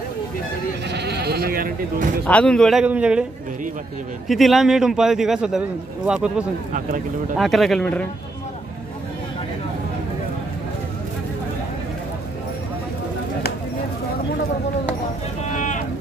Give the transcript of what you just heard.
पूर्ण गॅरंटी 2 दिवस. अजून जोड्या का तुमच्याकडे? घरी बाकीचे बैल. किती लांब इथून पाळती का स्वतःपासून, वाकोतपासून? 11 किलोमीटर. 11 किलोमीटर.